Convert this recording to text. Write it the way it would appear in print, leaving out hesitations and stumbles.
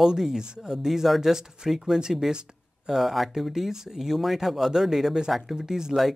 All these are just frequency based activities. You might have other database activities like